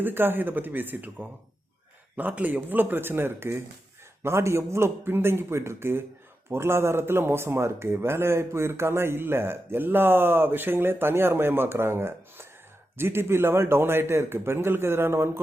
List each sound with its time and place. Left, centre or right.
0.0 s a man's voice: right